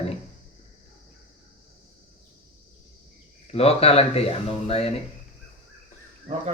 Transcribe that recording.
లోకాలంటే ఎన్నో ఉన్నాయని.